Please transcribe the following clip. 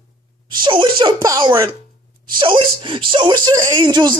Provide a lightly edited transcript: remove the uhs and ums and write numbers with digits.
Show us your power. Show us your angels.